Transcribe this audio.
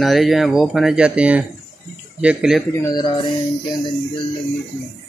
किनारे जो हैं वो फंस जाते हैं। ये क्लिप जो नज़र आ रहे हैं इनके अंदर नीडल लगी होती है।